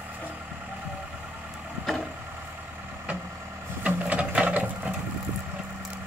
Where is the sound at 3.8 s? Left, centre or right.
Centre.